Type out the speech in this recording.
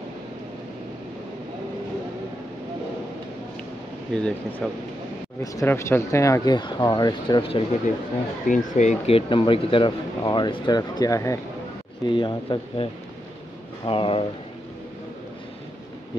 ये देखें सब। इस तरफ चलते हैं आगे और इस तरफ चल के देखते हैं 301 गेट नंबर की तरफ। और इस तरफ क्या है, ये यहाँ तक है। और।